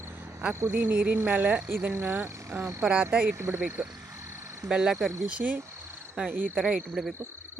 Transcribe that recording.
ಆ ಕುದಿ ನೀರಿನ ಮೇಲೆ ಇದನ್ನು ಪರಾತ ಇಟ್ಬಿಡ್ಬೇಕು. ಬೆಲ್ಲ ಕರಗಿಸಿ ಈ ಥರ ಇಟ್ಬಿಡಬೇಕು.